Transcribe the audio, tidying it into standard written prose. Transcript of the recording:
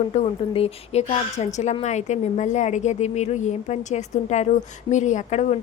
ఉంటుంది. ఇక చంచలమ్మ అయితే మిమ్మల్ని అడిగేది, మీరు ఏం పని చేస్తుంటారు, మీరు ఎక్కడ